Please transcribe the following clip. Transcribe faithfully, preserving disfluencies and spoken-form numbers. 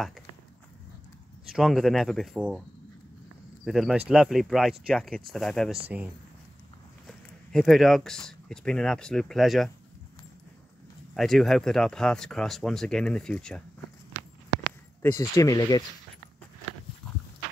Stronger than ever before, with the most lovely bright jackets that I've ever seen. Hippo Dogs, it's been an absolute pleasure. I do hope that our paths cross once again in the future. This is Jimmy Liggett.